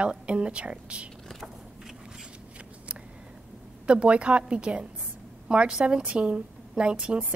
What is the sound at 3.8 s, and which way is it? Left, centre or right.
A woman's voice, right.